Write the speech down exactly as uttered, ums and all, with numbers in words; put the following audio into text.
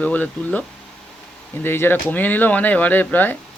বলে তুললো, কিন্তু এই যারা কমিয়ে নিল মানে এবারে প্রায়।